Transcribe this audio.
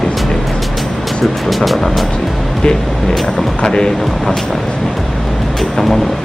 です。スープとサラダがついて、あとカレーとかパスタですね、そういったものを。